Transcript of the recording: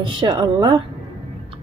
Insha Allah.